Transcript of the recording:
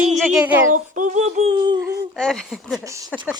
Deyince gelir. Bu bu bu. Evet.